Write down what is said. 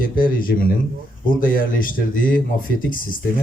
AKP rejiminin burada yerleştirdiği mafyatik sistemi.